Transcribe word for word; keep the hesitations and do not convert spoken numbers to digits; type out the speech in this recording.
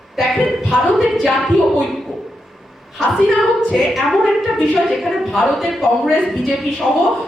দেখেন, ভারতের জাতীয় ঐক্য, হাসিনা হচ্ছে এমন একটা বিষয় যেখানে ভারতের কংগ্রেস, বিজেপি সহ।